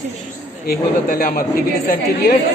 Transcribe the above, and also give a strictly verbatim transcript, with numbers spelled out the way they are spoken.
এই হলো তাহলে আমার টিবিয়ালিস অ্যান্টেরিয়র।